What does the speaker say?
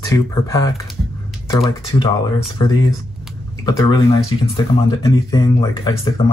Two per pack. They're like $2 for these, but they're really nice. You can stick them onto anything. Like I stick them